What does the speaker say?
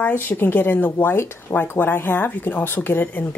You can get in the white like what I have. You can also get it in